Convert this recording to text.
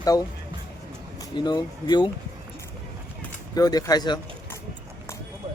બતાવું એનો વ્યૂ કેવો દેખાય છે.